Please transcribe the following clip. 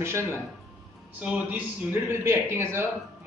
Line. So this unit will be acting as a